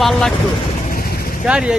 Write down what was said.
ভালো লাগতো গাড়ি।